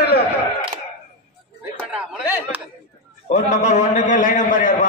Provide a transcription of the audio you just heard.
Court number 1க்கு line number யாருப்பா?